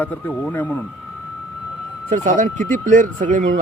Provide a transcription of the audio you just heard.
तर ते होऊ नये म्हणून. सर, साधारण किती प्लेअर सगळे मिळून?